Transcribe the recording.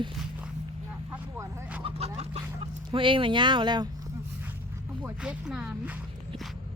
ผักบัวเฮ้ย ออกแล้ว ของเองน่ะยาวแล้ว ผักบัวเจ็ดนาน